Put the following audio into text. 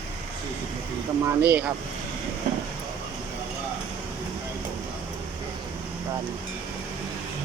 40 นาที ประมาณนี้ครับ การ